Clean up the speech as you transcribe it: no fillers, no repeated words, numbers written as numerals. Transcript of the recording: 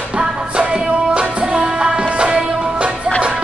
I gon' tell you one time. I gon' tell you one time.